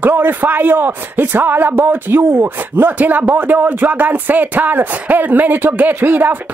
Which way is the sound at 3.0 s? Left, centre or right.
Right.